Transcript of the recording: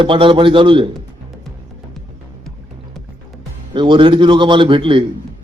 पाटाला पाणी चालूच आहे. काही वरघडची लोक मला भेटले.